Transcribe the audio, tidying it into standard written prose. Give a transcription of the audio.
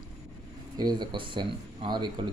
Here is the question: R equal to